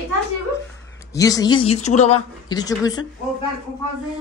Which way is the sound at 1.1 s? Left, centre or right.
Centre.